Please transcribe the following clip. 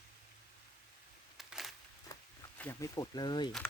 ยังไม่ปลดเลย